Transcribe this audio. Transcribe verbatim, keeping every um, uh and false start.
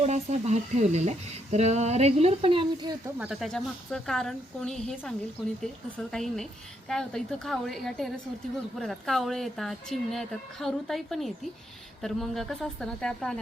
थोडासा भात ठेवलेला आहे. तर रेग्युलरपणे आम्ही ठेवतो. मग आता त्याच्या मागचं कारण कोणी हे सांगेल, कोणी ते, तसं काही नाही. काय होतं, इथं कावळे या टेरेसवरती भरपूर येतात, कावळे येतात, चिमण्या येतात, खारुताई पण येते. तर मग कसं असतं ना, त्या प्राण्या.